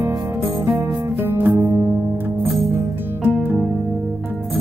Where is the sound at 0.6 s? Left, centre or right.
Right.